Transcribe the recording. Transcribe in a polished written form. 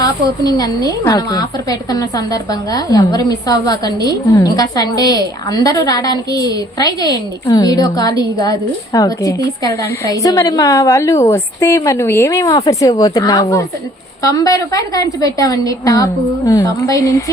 Shop opening అన్ని మనం offer పెడుతున్న సందర్భంగా ఎవరు మిస్ అవ్వకండి. ఇంకా సండే అందరూ రావడానికి ట్రై చేయండి. వీడియో కాల్ కాదు, వచ్చి తీసుకెళ్ళడానికి ట్రై. సో మరి మా వాళ్ళు వస్తే మనం ఏమేమి ఆఫర్స్ ఇవ్వబోతున్నావు? 90 రూపాయలు కాంచి పెట్టామండి టాప్. 90 నుంచి.